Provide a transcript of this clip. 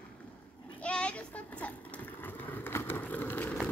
Yeah, I just got the.